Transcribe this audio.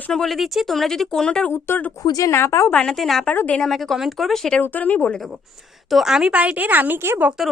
প্রশ্ন বলে দিচ্ছি, তোমরা যদি কোনোটার উত্তর খুঁজে না পাও, বানাতে না পারো, দেন আমাকে কমেন্ট করবে, সেটার উত্তর আমি বলে দেবো। তো আমি পাইটের আমি কে বক্তার।